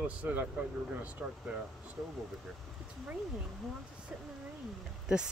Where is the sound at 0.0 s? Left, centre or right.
Centre.